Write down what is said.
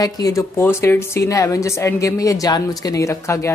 है कि ये जो post credit scene है Avengers end game में, ये जानबूझ के नहीं रखा गया।